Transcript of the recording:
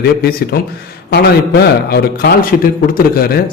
நிறைய பேசிட்டோம். ஆனால் இப்போ அவர் கால் ஷீட்டு கொடுத்துருக்காரு.